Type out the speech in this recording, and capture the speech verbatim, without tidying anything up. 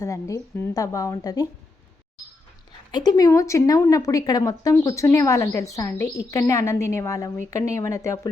అండి, అంత బాగుంటుంది. అయితే మేము చిన్నగా ఉన్నప్పుడు ఇక్కడ మొత్తం కూర్చునే వాళ్ళం తెలుసా అండి. ఇక్కడనే అన్నం తినే వాళ్ళము, ఇక్కడనే ఏమైనా.